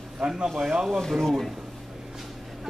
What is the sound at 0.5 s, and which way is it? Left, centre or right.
Speech, centre.